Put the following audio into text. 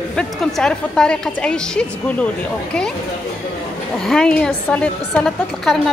بدكم تعرفوا طريقه اي شيء تقولوا لي، okay. هاي سلطة.